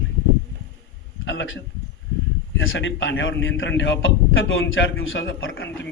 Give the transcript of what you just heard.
आलं लक्षात? यासाठी पाण्यावर नियंत्रण ठेवा. फक्त 2-4 दिवसाचा फरक आणि तुम्ही.